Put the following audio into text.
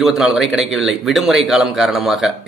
24 வரை கிடைக்கவில்லை, விடுமுறை காலம் காரணமாக.